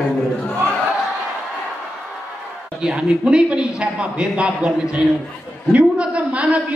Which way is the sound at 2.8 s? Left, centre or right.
Centre.